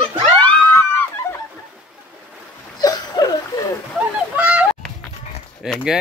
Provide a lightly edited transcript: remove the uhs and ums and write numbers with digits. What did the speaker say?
Ayan guys.